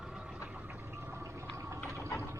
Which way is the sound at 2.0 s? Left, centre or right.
Left.